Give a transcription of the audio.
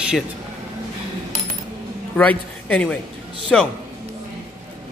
Shit. Right? Anyway, so.